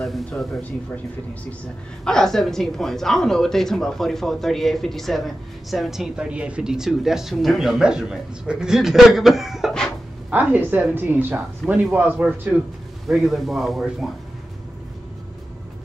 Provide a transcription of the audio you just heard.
11, 12, 13, 14, 15, 16. I got 17 points. I don't know what they talking about. 44, 38, 57, 17, 38, 52. That's too much. Give me your measurements. What you talking about? I hit 17 shots. Money ball's worth 2. Regular ball worth 1.